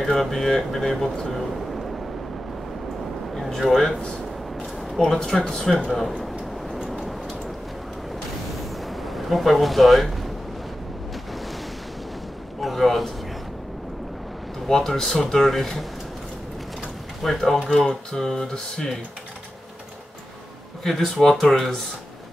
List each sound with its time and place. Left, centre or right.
0.0 s speech: centre
3.3 s a sound: centre
3.6 s speech: centre
5.0 s speech: centre
5.9 s speech: centre
6.9 s vehicle: centre
8.7 s a sound: centre
12.5 s a man's voice: centre
14.7 s speech: centre
17.2 s speech: centre
20.8 s speech: centre